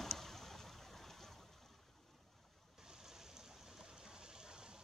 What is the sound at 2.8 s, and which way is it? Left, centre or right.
Stream, centre.